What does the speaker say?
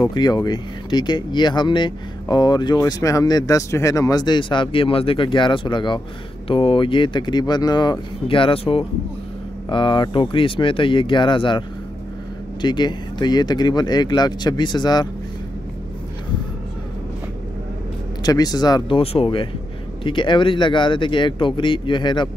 टोकरियाँ हो गई, ठीक है। ये हमने और जो इसमें हमने 10 जो है ना मज़दे हिसाब के, मज़दे का 1100 लगाओ तो ये तकरीबन 1100 टोकरी इसमें, तो ये 11,000, ठीक है। तो ये तकरीबन 1,26,000, 26,200 हो गए, ठीक है। एवरेज लगा रहे थे कि एक टोकरी जो है ना।